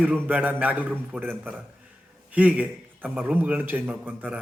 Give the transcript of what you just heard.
Room ಬೇಡ, ಮ್ಯಾಗಲ್ room ಕೊಡ್ರಿ ಅಂತಾರೆ. ಹೀಗೆ ತಮ್ಮ ರೂಮ್ಗಳನ್ನ ಚೇಂಜ್ ಮಾಡ್ಕೊತಾರೆ.